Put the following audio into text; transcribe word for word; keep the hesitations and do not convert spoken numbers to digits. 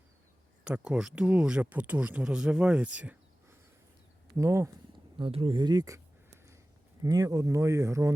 Також дуже потужно розвивається, но на другий рік ні одної грони.